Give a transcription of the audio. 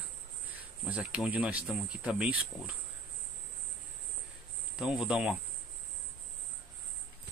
Mas aqui onde nós estamos aqui tá bem escuro. Então vou dar uma.